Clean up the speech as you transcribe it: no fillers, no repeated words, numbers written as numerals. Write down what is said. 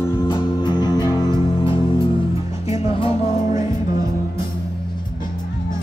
In the homo rainbow.